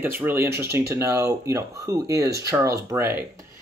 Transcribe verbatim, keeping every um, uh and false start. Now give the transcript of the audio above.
It's really interesting to know, you know, who is Charles Bray?